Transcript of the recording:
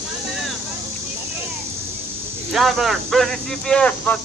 Jammers versus CPS.